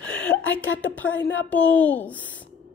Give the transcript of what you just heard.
I got the pineapples.